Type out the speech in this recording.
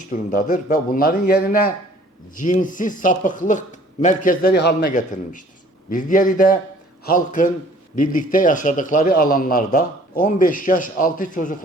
Durumdadır ve bunların yerine cinsi sapıklık merkezleri haline getirilmiştir. Bir diğeri de halkın birlikte yaşadıkları alanlarda 15 yaş altı çocuklar.